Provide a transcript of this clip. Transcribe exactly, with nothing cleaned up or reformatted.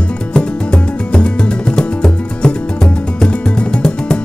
(no speech)